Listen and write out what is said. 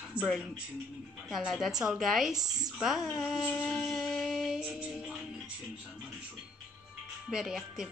Bird. Yalla, that's all guys. Bye. Very active.